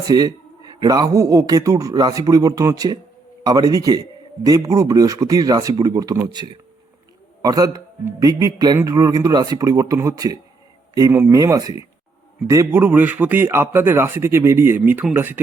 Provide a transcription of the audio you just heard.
মাসে রাহু ও কেতুর রাশি পরিবর্তন হচ্ছে, আবার এদিকে দেবগুরু বৃহস্পতির রাশি পরিবর্তন হচ্ছে। অর্থাৎ বিগ বিগ প্ল্যানেটগুলোর কিন্তু রাশি পরিবর্তন হচ্ছে এই মে মাসে। দেবগুরু বৃহস্পতি আপনাদের রাশি থেকে বেরিয়ে মিথুন রাশিতে।